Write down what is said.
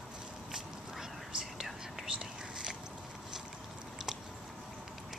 For those who don't understand.